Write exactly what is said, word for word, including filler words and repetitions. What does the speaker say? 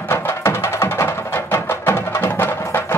(no speech)